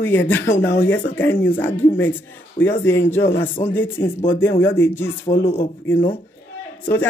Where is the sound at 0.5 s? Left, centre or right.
Left.